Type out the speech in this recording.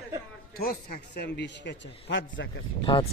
To 85 gacha под заказ. Под.